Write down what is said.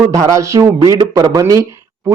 Dharashiv, Beed, Parbhani,